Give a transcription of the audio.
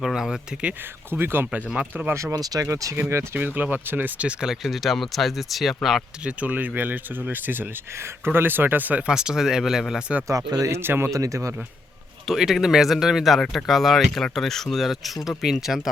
পারবেন আমাদের থেকে খুবই কম প্রাইসে, মাত্র 1250 টাকা করে chicken curry three পিসগুলো পাচ্ছেন। স্টিচ কালেকশন, যেটা আমরা সাইজ দিচ্ছি আপনার 38, 40, 42, 44, 46, টোটালি ছয়টা পাঁচটা সাইজ অ্যাভেলেবেল আছে, তো আপনাদের ইচ্ছা মতো নিতে পারবেন। তো এটা কিন্তু ম্যাজেন্টার মধ্যে আরেকটা কালার, এই কালারটা অনেক সুন্দর। যারা ছোটো পিন চান।